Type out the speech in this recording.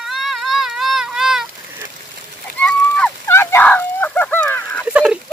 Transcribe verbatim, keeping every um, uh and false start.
Sorry.